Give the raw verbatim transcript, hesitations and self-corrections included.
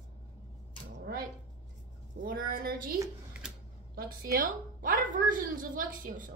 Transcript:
Alright. Water Energy. Lexio. A lot of versions of Lexio so.